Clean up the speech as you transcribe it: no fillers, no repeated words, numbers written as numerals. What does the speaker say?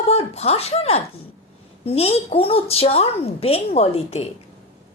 আবার ভাষা নাকি? নেই কোনো চার্ম বেঙ্গলিতে।